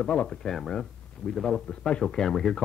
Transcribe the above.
Developed a camera. We developed a special camera here called.